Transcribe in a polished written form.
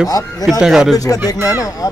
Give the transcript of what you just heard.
आप कितना गार्बेज का देखना है ना आप।